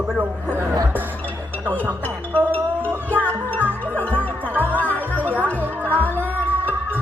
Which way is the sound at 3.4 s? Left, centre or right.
Right.